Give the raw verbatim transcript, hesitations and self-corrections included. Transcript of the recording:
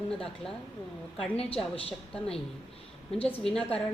दाखला काढण्याची आवश्यकता नाही आहे. म्हणजेच विनाकारण.